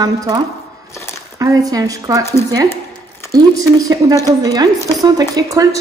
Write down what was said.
Mam to, ale ciężko idzie. I czy mi się uda to wyjąć? To są takie kolczyki.